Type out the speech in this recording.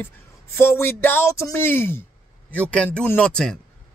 For without me, you can do nothing.